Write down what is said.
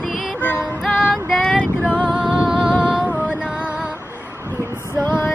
Linang der Krone, din.